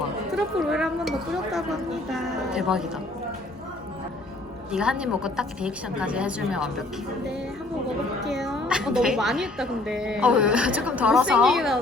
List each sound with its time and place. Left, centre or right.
0.3 s a woman's voice: centre
4.7 s a woman's voice: centre
8.2 s a woman's voice: centre